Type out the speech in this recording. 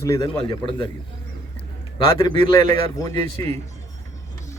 లేదని వాళ్ళు చెప్పడం జరిగింది. రాత్రి బీర్ల గారు ఫోన్ చేసి.